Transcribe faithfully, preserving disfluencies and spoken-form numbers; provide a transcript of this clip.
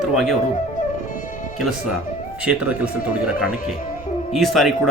ಅವರು ಕೆಲಸ ಕ್ಷೇತ್ರದ ಕೆಲಸದಲ್ಲಿ ತೊಡಗಿರೋ ಕಾರಣಕ್ಕೆ ಈ ಸಾರಿ ಕೂಡ.